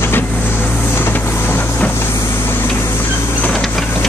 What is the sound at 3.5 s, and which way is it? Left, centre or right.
Printer, centre.